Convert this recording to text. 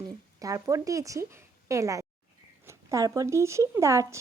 তারপর দিয়েছি এলাচ, তারপর দিয়েছি দারচিনি।